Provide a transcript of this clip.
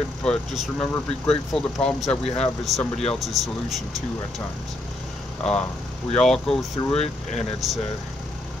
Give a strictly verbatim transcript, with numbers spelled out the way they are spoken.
But just remember, be grateful. The problems that we have is somebody else's solution too at times. Uh, we all go through it, and it's uh,